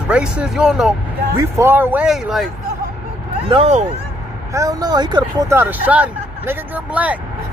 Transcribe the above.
Racist, you don't know. We far away. Like, no. Hell no. He could have pulled out a shotty. Nigga, you're black.